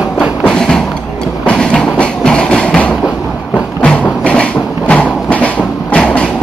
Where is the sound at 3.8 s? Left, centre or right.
Centre.